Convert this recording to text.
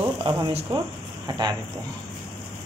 तो अब हम इसको हटा देते हैं।